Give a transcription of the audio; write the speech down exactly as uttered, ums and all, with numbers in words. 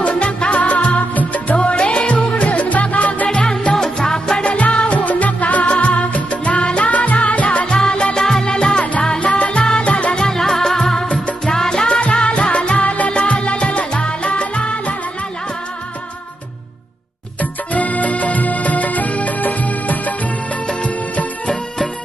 नका. डोळे उघडून बघा गड्यांनो, झापड लावू नका. ला ला ला ला ला ला ला ला ला ला ला ला ला ला ला ला ला ला ला ला ला ला ला ला ला ला ला ला ला ला.